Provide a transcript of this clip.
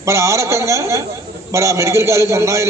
మరి ఆ రకంగా మరి ఆ మెడికల్ కాలేజ్ ఉన్నాయో.